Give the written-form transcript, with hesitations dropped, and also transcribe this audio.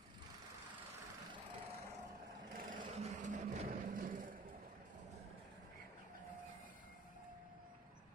(no speech)